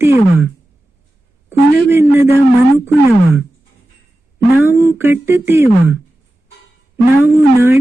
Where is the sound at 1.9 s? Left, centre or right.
Centre.